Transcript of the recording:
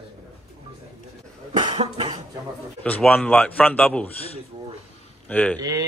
Just one, like, front doubles. Yeah.